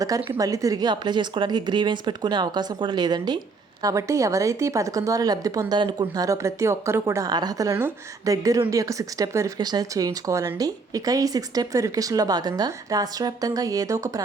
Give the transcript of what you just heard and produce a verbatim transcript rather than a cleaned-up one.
పథకానికి మళ్ళీ తిరిగి అప్లై చేసుకోవడానికి గ్రీవెన్స్ పెట్టుకునే అవకాశం కూడా లేదండి. కాబట్టి ఎవరైతే ఈ పథకం ద్వారా లబ్ధి పొందాలనుకుంటున్నారో ప్రతి ఒక్కరూ కూడా అర్హతలను దగ్గరుండి యొక్క six step verification అనేది చేయించుకోవాలండి. ఇక ఈ సిక్స్ స్టెప్ వెరిఫికేషన్లో భాగంగా రాష్ట్ర వ్యాప్తంగా ఏదో ఒక.